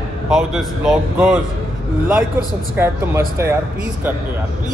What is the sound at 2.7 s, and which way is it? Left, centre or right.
Speech, centre.